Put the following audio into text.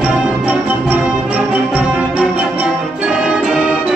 (no speech)